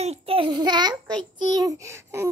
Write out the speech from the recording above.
Ternak kucing.